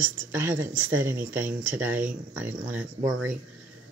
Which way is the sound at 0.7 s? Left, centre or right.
Right.